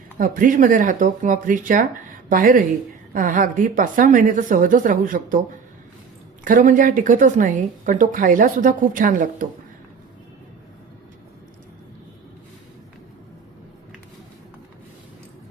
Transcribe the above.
फ्रीजमध्ये राहतो किंवा फ्रीजच्या बाहेरही हा अगदी 5-6 महिने तर सहजच राहू शकतो. खरं म्हणजे हा टिकतच नाही, पण तो खायलासुद्धा खूप छान लागतो.